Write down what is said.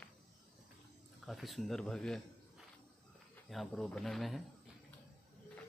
काफ़ी सुंदर भव्य यहाँ पर वो बने हुए हैं।